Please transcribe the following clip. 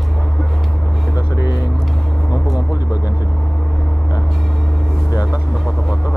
Jadi kita sering ngumpul-ngumpul di bagian sini. Nah, di atas untuk foto-foto.